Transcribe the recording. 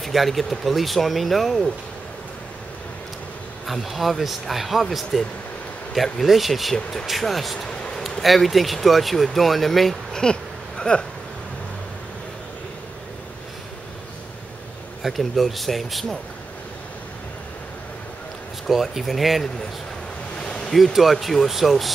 You got to get the police on me. No. I harvested that relationship, the trust. Everything she thought she was doing to me. I can blow the same smoke. It's called even-handedness. You thought you were so